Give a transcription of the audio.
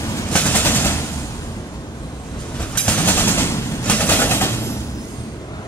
(no speech)